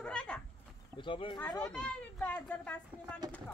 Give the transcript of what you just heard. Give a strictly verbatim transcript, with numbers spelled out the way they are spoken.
به تا بریم. هر بعد در بس کنی من.